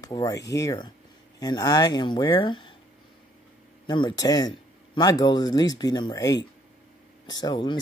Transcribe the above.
Right here. And I am where? Number 10. My goal is at least be number 8. So let me